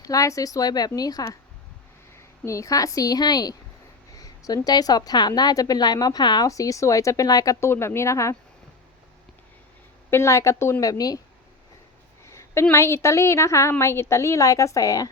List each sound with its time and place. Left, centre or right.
0.0 s a woman's voice: left
2.1 s a woman's voice: left
6.5 s a woman's voice: left
7.6 s a woman's voice: left
10.1 s a woman's voice: left
12.3 s a sound: left
12.7 s a woman's voice: left